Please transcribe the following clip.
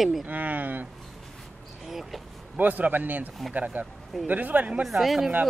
Yego. Bose urabanenze ku mugaragaro. Dore izuba ririmo riraka. Arsene.